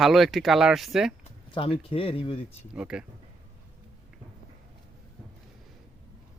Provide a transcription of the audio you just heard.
ভালো একটি কালার আসছে। আচ্ছা, আমি খেয়ে রিভিউ দিচ্ছি। ওকে।